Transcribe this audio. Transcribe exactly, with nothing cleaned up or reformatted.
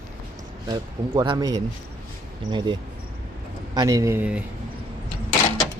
แต่ผมกลัวท่านไม่เห็น ยังไงดี อันนี้นี่นี่